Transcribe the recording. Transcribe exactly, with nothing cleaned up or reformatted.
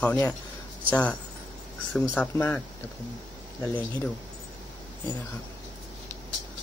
เขาเนี่ยจะ ซึมซับมากเดี๋ยวผมละเลงให้ดู นี่นะครับ